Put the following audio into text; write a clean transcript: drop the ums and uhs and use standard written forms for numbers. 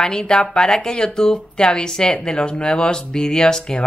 Campanita para que YouTube te avise de los nuevos vídeos que